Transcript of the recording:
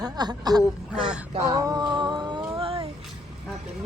จูบหักกัน โอ้ย ฮักกัน